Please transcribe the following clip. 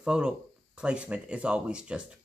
Photo placement is always just